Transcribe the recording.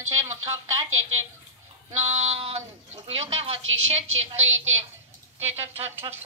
Ntshe mus rho kab ces no yub kab ho tsis siab tsis qis ces rho rho.